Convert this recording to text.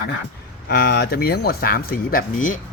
ทหาร จะมีทั้งหมด 3 สีแบบนี้